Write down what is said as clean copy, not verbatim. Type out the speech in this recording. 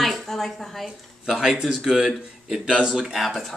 I like the height. The height is good. It does look appetizing.